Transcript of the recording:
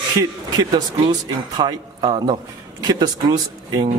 Keep the screws in tight. No, keep the screws in.